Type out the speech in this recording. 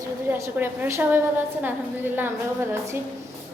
চৌধুরী। আশা করি আপনারা সবাই ভালো আছেন। আলহামদুলিল্লাহ আমরাও ভালো আছি।